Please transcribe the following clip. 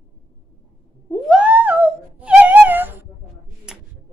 Wow! Yeah!